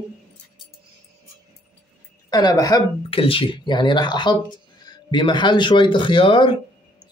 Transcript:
أنا بحب كل شيء، يعني راح أحط بمحل شوية خيار.